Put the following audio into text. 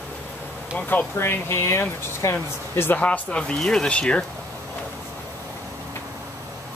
One called Praying Hands, which is kind of the hosta of the year this year.